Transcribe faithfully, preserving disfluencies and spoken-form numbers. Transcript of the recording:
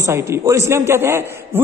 Society. और इसलिए हम कहते हैं।